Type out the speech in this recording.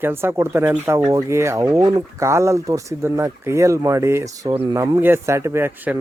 ಕೆಲಸ ಕೊಡ್ತಾನೆ ಅಂತ ಹೋಗಿ ಅವನು ಕಾಲಲ್ಲಿ ತೋರಿಸಿದ್ದನ್ನು ಕೈಯಲ್ಲಿ ಮಾಡಿ, ಸೊ ನಮಗೆ ಸ್ಯಾಟಿಸ್ಫ್ಯಾಕ್ಷನ್.